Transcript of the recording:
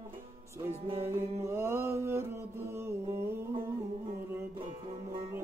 Sözlerim ağırdır, dokunur.